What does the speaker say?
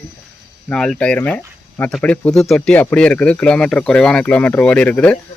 நாலு டயருமே. மற்றபடி புது தொட்டி அப்படியே இருக்குது. கிலோமீட்டர் குறைவான கிலோமீட்டர் ஓடி இருக்குது.